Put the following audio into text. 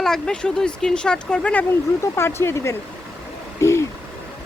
লাগবে শুধু স্ক্রিনশট করবেন এবং দ্রুত পাঠিয়ে দিবেন।